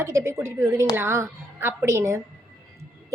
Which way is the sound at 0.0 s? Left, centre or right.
Right.